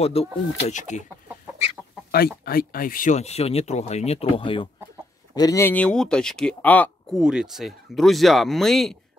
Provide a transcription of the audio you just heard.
Поводу уточки. Ай, ай, ай, все, все, не трогаю, не трогаю. Вернее, не уточки, а курицы. Друзья, мы